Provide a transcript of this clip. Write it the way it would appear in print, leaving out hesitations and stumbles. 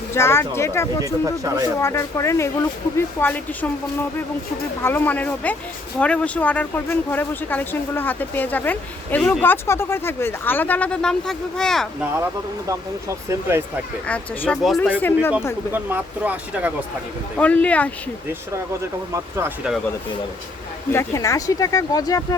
যার যেটা পছন্দ দ্রুত অর্ডার করেন। এগুলো খুবই কোয়ালিটি সম্পন্ন হবে এবং খুবই ভালো মানের হবে। ঘরে বসে অর্ডার করবেন, ঘরে বসে কালেকশনগুলো হাতে পেয়ে যাবেন। এগুলো গজ কত করে থাকবে? আলাদা আলাদা দাম থাকবে ভাইয়া? না, আলাদা কোনো দাম থাকবে, সব সেম প্রাইস থাকবে। আচ্ছা, সবগুলোই সেম দাম থাকবে। খুবই কম, মাত্র 80 টাকা গজ থাকে কিন্তু। অনলি 80। 150 টাকা গজের কাপড় মাত্র 80 টাকা গজে পেয়ে যাবে। দেখেন 80 টাকা গজে আপনারা।